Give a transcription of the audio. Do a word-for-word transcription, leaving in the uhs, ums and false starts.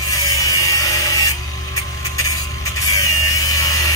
(no speech)